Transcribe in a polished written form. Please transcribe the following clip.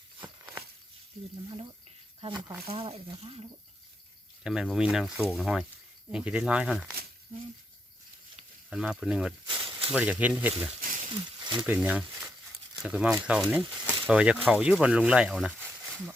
ตื่นมาโลดข้างเขาป้าไว้เดี๋ยวมาโลด จะแม่นบ่มีนางโศกนะห้อยยังสิได้ร้ายเฮานะ แม่น มันมาผู้หนึงว่าบ่ได้อยากเห็นเห็ดกะมันเป็นหยังจังคือมาของเช้านี่เพราะว่าจะเข้าอยู่บนลงไล่เอานะ บ่